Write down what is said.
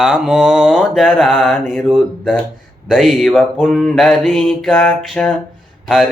దామోదరానిరుద్ధ దైవ పుండరీకాక్ష.